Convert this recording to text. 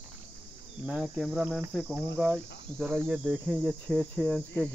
मैं कैमरामैन से कहूँगा ज़रा ये देखें, ये 6-6 इंच के।